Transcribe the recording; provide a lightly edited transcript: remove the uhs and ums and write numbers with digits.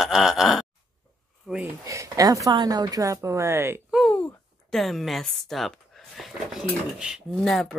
Three. And final drop away. Ooh, that messed up. Huge number.